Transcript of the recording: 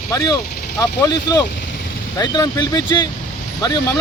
మరియు ఆ పోలీసులు రైతులను పిలిపించి మరియు మమ్మల్ని.